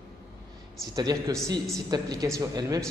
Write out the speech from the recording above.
C'est-à-dire que si cette application elle-même,